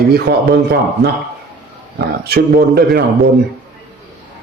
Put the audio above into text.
วิเคราะห์เบิ่งพร้อมเนาะ ชุดบนด้วยพี่น้องบน